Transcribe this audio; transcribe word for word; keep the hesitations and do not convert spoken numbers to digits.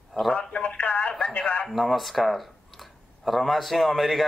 नमस्कार, धन्यवाद। नमस्कार। रमा सिंह अमेरिका।